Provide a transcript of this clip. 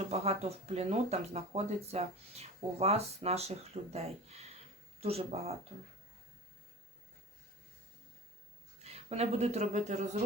Багато в плену там знаходиться у вас наших людей. Дуже багато. Вони будуть робити розруху.